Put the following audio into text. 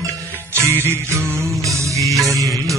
ചിരിത്തൂകിയല്ലോ.